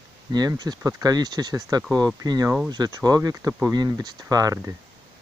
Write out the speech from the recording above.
Nie wiem, czy spotkaliście się z taką opinią, że człowiek to powinien być twardy.